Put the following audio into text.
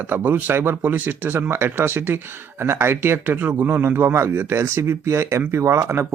હતા. Bharuch cyber police સ્ટેશનમાં atrocity અને IT act હેઠળ ગુનો નોંધવામાં આવ્યો હતો. LCB PI MP વાળા અને